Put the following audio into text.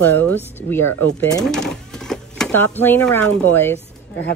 Closed. We are open. Stop playing around, boys.